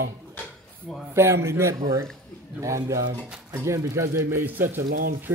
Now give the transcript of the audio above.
Family Network. And again, because they made such a long trip.